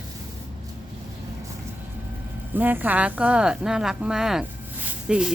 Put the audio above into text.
แม่ค้าก็น่ารักมาก สี